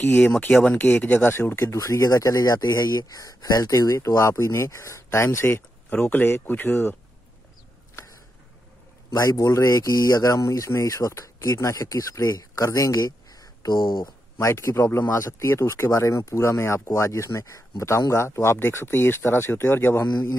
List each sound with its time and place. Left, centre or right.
0.2 s speech: centre
0.7 s speech: left
5.9 s speech: left
9.1 s a man's voice: left
9.4 s speech: left
14.4 s speech: left